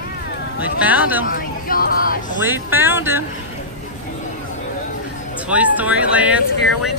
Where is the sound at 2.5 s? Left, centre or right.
Centre.